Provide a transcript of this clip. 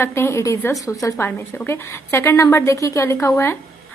रखते हैं, it is a social pharmacy. Okay, second number देखिए क्या लिखा हुआ है।